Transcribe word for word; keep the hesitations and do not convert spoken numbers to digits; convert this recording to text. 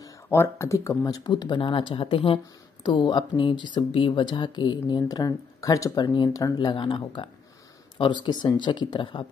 और अधिक मजबूत बनाना चाहते हैं तो अपने जिस बेवजह के नियंत्रण खर्च पर नियंत्रण लगाना होगा और उसके संचय की तरफ आप।